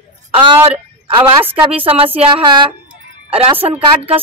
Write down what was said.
और आवास का भी समस्या है, राशन कार्ड का।